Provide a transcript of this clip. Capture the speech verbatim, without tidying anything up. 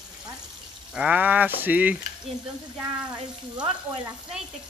Ah, sí. Y entonces ya el sudor o el aceite.